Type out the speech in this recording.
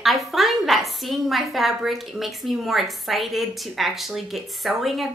I find that seeing my fabric, it makes me more excited to actually get sewing.